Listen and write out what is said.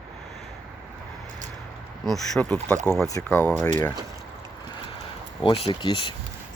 Ну, що тут такого цікавого є? Ось якісь.